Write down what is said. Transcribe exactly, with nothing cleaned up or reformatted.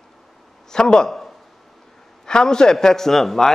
삼 번 함수 에프엑스는.